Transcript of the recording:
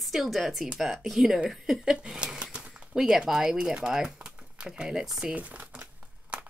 Still dirty, but you know, we get by, we get by. Okay, let's see.